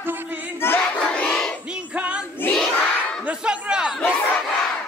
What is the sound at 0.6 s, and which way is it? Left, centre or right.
Crowd, left.